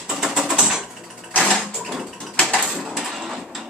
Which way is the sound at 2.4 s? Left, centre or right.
Centre.